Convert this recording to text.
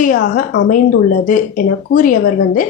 அமைந்துள்ளது என கூறியவர் வந்து.